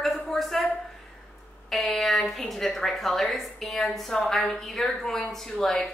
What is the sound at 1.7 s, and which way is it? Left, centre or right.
A woman's voice, centre.